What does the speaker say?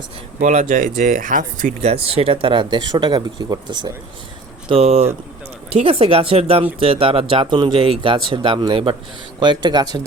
বলা যায় যে হাফ ফিট গাছ, সেটা তারা 150 টাকা বিক্রি করতেছে। তো ঠিক আছে, গাছের দাম তারা জাত অনুযায়ী গাছের দাম নেয়, বাট কয়েকটা গাছের।